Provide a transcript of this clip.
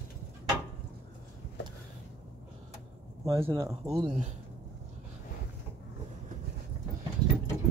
Why is it not holding?